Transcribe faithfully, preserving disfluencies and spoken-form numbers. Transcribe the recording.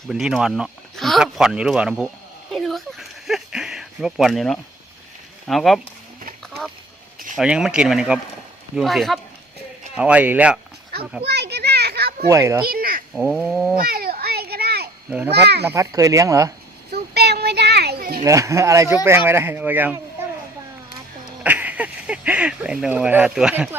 บนที่นอนเนาะมันพักผ่อนอยู่หรือเปล่าน้ำพุ ไม่รู้ พักผ่อนอยู่เนาะเอาก็ ครับ เอายังไม่กินมันนี่ก็ยุ่งสิ ครับ เอาอ้อยอีกแล้ว เอากล้วยก็ได้ครับ กล้วยเหรอ กินอ่ะ โอ้ กล้วยหรืออ้อยก็ได้ เหรอนภัสนภัสเคยเลี้ยงเหรอ ซูแป้งไม่ได้ เหรออะไรชุบแป้งไม่ได้โอ้ยัง ต้องมาตัว แป้งโนมาทาตัว